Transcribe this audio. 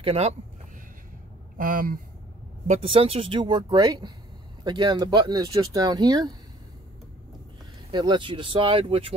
Up. But the sensors do work great. Again, the button is just down here. It lets you decide which